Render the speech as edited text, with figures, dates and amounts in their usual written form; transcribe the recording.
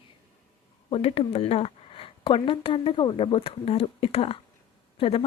ఉండటం వలన కొండంత అండగా ఉండబోతున్నారు. ఇక ప్రథమ.